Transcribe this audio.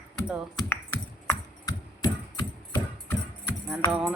ഉണ്ടോ? നല്ലോണം.